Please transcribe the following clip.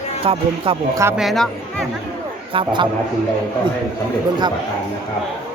ครับผมครับผมครับแม่เนาะ ครับครับ ปรารถนาสิ่งใดก็ให้สำเร็จ เบิ่งครับ ทุกประการนะครับ